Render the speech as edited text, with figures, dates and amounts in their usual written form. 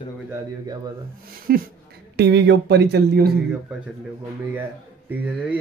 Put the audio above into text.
जा रही हो क्या पता। टीवी के ऊपर ही चल रही हो। टीवी के ऊपर चल रही हो, मम्मी क्या टीवी चल रही।